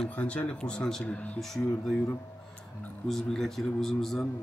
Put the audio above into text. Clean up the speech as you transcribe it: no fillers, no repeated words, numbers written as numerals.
Qanchalik xursandchilik shu yerda yurib, o'zbeklar kelib o'zimizdan.